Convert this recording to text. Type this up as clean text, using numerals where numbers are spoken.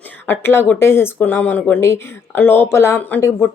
అట్లా కొట్టేసేసుకున్నాం అనుకోండి, లోపల అంటే.